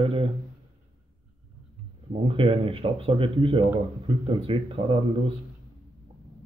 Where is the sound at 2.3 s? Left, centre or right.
Right.